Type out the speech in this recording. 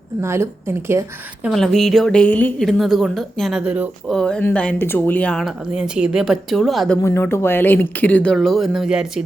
എന്നാലും എനിക്ക് ഞാൻ പറഞ്ഞ വീഡിയോ ഡെയിലി ഇടുന്നത് കൊണ്ട് ഞാനതൊരു എന്താ എന്റെ ജോലിയാണ്, അത് ഞാൻ ചെയ്തേ പറ്റുള്ളൂ, അത് മുന്നോട്ട് പോയാലേ എനിക്കൊരു ഇതുള്ളൂ എന്ന് വിചാരിച്ച്.